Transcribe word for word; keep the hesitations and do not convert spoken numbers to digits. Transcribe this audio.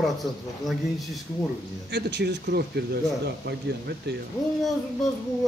Процентов это на генетическом уровне. Это через кровь передается, да, да, по гену, это я. Ну, у нас, у нас был.